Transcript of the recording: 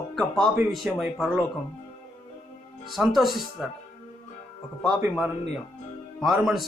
ఒక్క పాపి విషయమై పరలోకం సంతోషిస్తుందట. ఒక పాపి మరణీయం మారు మనసు.